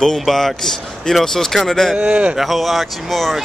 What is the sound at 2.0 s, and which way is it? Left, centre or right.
Speech, right.